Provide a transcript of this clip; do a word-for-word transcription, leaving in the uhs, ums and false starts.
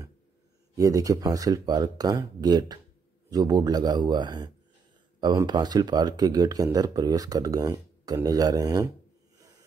ये देखिए फासिल पार्क का गेट जो बोर्ड लगा हुआ है। अब हम फासिल पार्क के गेट के अंदर प्रवेश कर गए करने जा रहे हैं।